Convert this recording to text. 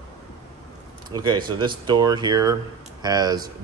Okay, so this door here has